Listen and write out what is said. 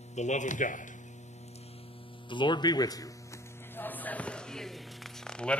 The love of God. The Lord be with you. Let